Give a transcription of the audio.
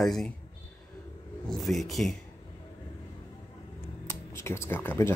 Hein? Vamos ver aqui. Acho que eu acabei de.